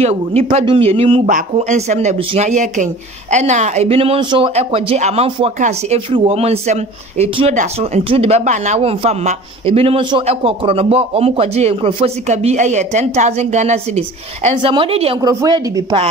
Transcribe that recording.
Awu nnipa 12 mu baako nsɛm na abusua yɛ kɛn, ɛna ebinom nso kɔgye amanfoɔ cars efiri wɔn nsɛm, etuo da so ntuo de bɛba anaa wɔmfa mma. Ebinom nso kɔ korɔnobɔ, wɔn kɔgye nkurɔfoɔ sika bi yɛ 10,000 Ghana cedis. Nsɛmɔde deɛ nkurɔfoɔ yɛ di bi paa.